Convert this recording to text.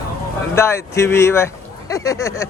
ได้ทีวีไป